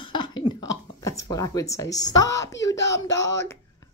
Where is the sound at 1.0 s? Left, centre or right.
Centre.